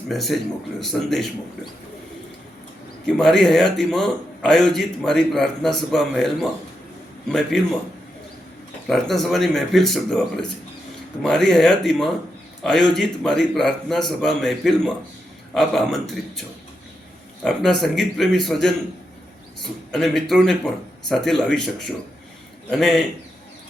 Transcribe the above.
Message મોકલ્યો, સંદેશ મોકલ્યો કે મારી હયાતીમાં આયોજિત મારી પ્રાર્થના સભા મહેલમાં, મહેફિલમાં, પ્રાર્થના સભાની મહેફિલ શબ્દ વાપરે છે, મારી હયાતીમાં આયોજિત મારી પ્રાર્થના સભા મહેફિલમાં આપ આમંત્રિત છો. આપના સંગીત પ્રેમી સ્વજન અને મિત્રોને પણ સાથે લાવી શકશો અને.